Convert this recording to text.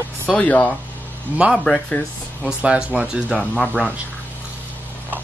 So y'all, my breakfast, well, slash lunch is done. My brunch.